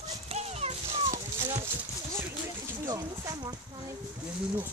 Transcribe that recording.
Alors, j'ai mis ça moi. J'en ai. Il y a un nounours.